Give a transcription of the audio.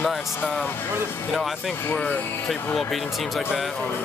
Nice. You know, I think we're capable of beating teams like that on